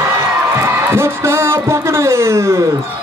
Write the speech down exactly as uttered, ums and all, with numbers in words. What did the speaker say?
Touchdown, Buccaneers!